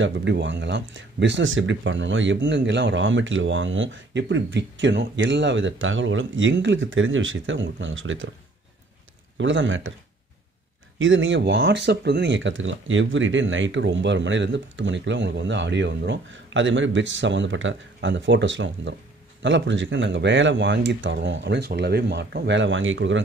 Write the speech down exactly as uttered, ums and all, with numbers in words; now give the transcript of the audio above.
எப்படி வாங்கலாம், பிஸ்னஸ் எப்படி பண்ணணும், எங்கெங்கெல்லாம் ரா மெட்டீரியல் வாங்கணும், எப்படி விற்கணும், எல்லா வித தகவல்களும் எங்களுக்கு தெரிஞ்ச விஷயத்தை உங்களுக்கு நாங்கள் சொல்லித்தரோம். இவ்வளோ தான் மேட்டர். இது நீங்கள் வாட்ஸ்அப்லேருந்து நீங்கள் கற்றுக்கலாம். எவ்ரிடே நைட்டு ஒரு ஒம்பது மணிலேருந்து பத்து மணிக்குள்ளே உங்களுக்கு வந்து ஆடியோ வந்துடும். அதே மாதிரி பெட்ஸ் சம்மந்தப்பட்ட அந்த ஃபோட்டோஸ்லாம் வந்துடும். நல்லா புரிஞ்சுக்கங்க, நாங்கள் வேலை வாங்கி தரோம் அப்படின்னு சொல்லவே மாட்டோம். வேலை வாங்கி கொடுக்குறோம்.